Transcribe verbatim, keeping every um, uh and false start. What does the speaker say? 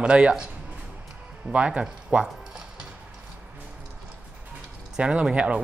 Ở đây ạ. Vãi cả quạt. Xém nữa là mình hẹo rồi.